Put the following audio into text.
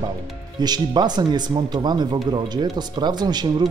Jeśli basen jest montowany w ogrodzie, to sprawdzą się